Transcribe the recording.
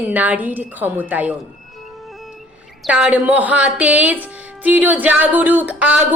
নারীর ক্ষমতায়ন। তার মহাতেজ চিরজাগরুক।